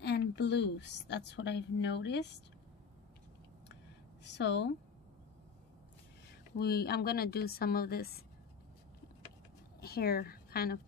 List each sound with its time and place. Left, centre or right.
0.0 s a woman's voice: left
4.2 s a woman's voice: left
6.6 s a woman's voice: left
9.8 s a woman's voice: left